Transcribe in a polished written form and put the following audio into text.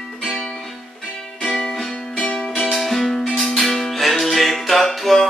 Elle est à toi.